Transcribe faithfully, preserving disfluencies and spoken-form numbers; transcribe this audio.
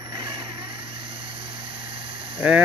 And